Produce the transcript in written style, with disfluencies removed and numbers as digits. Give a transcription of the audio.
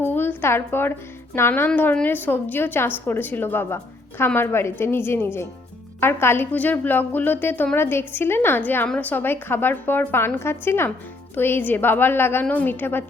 ফুল, তারপর নানান ধরনের সবজিও চাষ করেছিল বাবা খামার বাড়িতে নিজে নিজেই। আর কালী পুজোর ব্লগগুলোতে তোমরা দেখছিলে না যে আমরা সবাই খাবার পর পান খাচ্ছিলাম? তো এই যে বাবার লাগানো মিঠাপাতি।